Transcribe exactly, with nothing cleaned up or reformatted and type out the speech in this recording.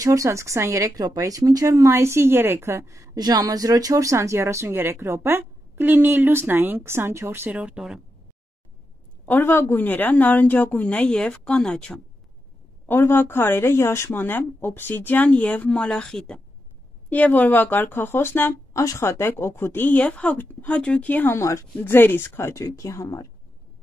չորս անց քսաներեք րոպեից մինչև մայիսի երեքը ժամը զրո չորս անց երեսուներեք րոպե կլինի լուսնային քսանչորսերորդ օրը։ Օրվա գույները նարնջագույնն է և կանաչը։ Օրվա քարերը յաշման է, օբսիդիան և մալախիտը։ Եվ օրվա կարգախոսն է՝ աշխատեք օգուտի և հաճույքի համար, ձեր իսկ հաճույքի համար։